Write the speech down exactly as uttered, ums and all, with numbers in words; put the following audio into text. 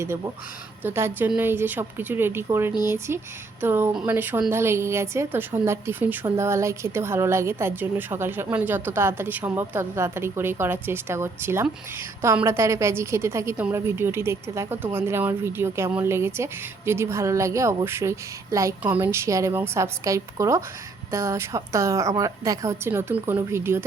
দেবো। তো তার জন্য এই যে সব কিছু রেডি করে নিয়েছি। তো মানে সন্ধ্যা লেগে গেছে, তো সন্ধ্যার টিফিন সন্ধ্যাবেলায় খেতে ভালো লাগে, তার জন্য সকাল মানে যত তাড়াতাড়ি সম্ভব তত তাড়াতাড়ি করেই করার চেষ্টা করছিলাম। তো আমরা তাহলে প্যাজি খেতে থাকি, তোমরা ভিডিওটি দেখতে থাকো। তোমাদের আমার ভিডিও কেমন লেগেছে, যদি ভালো লাগে অবশ্যই like, comment, share এবং সাবস্ক্রাইব করো। তা তা আমার দেখা হচ্ছে নতুন কোনো ভিডিওতে।